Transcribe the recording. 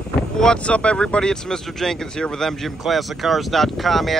What's up, everybody? It's Mr. Jenkins here with MGMClassicCars.com.